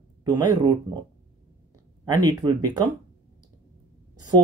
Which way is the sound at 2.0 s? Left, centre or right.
Centre.